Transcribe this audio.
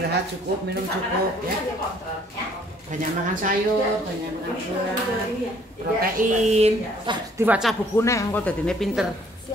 Istirahat cukup, minum cukup ya. Banyak makan sayur, banyak makan buah, protein. Wah, diwaca bukune engko dadine pinter.